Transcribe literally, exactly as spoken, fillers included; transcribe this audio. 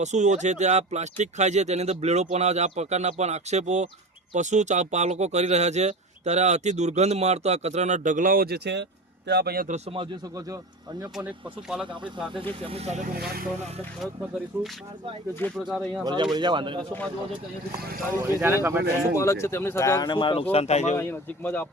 પશુઓ છે તે આ પ્લાસ્ટિક ખાય છે, તેની અંદર બ્લેડો પણ આવે છે. આ પ્રકારના પણ આક્ષેપો પશુ ચા- પાલકો કરી રહ્યા છે. ત્યારે આ અતિ દુર્ગંધ મારતા કચરાના ઢગલાઓ જે છે તે આપ અહીંયા દ્રશ્યમાં જોઈ શકો છો. અન્ય પણ એક પશુપાલક આપણી સાથે છે, તેમની સાથે પણ વાત કરવાનો આપણે પ્રયત્ન કરીશું કે જે પ્રકારે અહીંયા બોલી જા, બોલી જા, વાંધો નહીં. દ્રશ્યમાં જુઓ છો કે અહીંયાથી બોલી જા ને ગમે તે. પશુપાલક છે, તેમની સાથે શું કારણે મારું કહેશો? નુકસાન થાય છે. તમારા અહીંયા નજીકમાં જ આ.